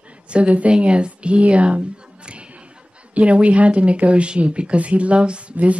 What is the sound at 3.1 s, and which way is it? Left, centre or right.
Speech, right.